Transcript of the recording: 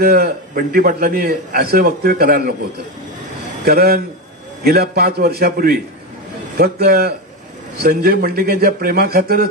बंटी पाटलांनी असं वक्तव्य करायला नको होतं, कारण गेल्या 5 वर्षापूर्वी फक्त संजय मंडलिकांच्या प्रेमाखातरच.